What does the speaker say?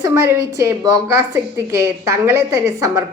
മരവിച്ച് ഭോഗാസക്തിക്ക് തങ്ങളെ തന്നെ.